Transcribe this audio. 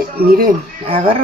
Miren, agarro.